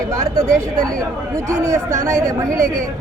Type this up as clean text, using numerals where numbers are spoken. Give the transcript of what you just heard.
ಭಾರತ ದೇಶದಲ್ಲಿ ಪೂಜನೀಯ ಸ್ಥಾನ ಇದೆ ಮಹಿಳೆಗೆ.